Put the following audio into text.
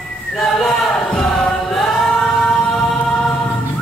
La la la la.